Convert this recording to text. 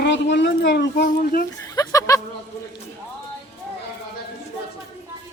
রথ বললেন আর রূপার বলছেন।